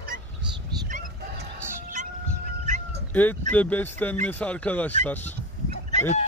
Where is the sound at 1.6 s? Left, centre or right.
Centre.